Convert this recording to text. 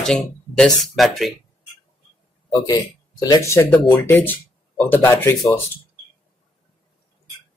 This battery. Okay, so let's check the voltage of the battery first.